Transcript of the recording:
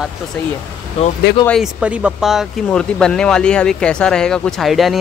बात तो सही है। तो देखो भाई इस पर ही बप्पा की मूर्ति बनने वाली है, अभी कैसा रहेगा कुछ आइडिया नहीं।